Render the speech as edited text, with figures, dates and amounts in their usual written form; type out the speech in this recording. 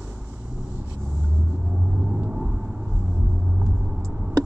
(no speech)